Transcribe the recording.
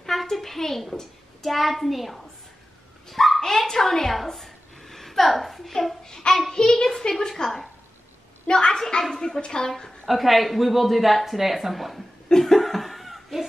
Have to paint Dad's nails and toenails, both. And he gets to pick which color. No, actually, I get to pick which color. Okay, we will do that today at some point. Yes.